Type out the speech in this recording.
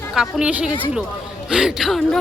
কাঁপুনি এসে গেছিলো ঠান্ডা।